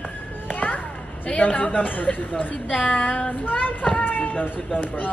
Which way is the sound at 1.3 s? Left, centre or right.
Left.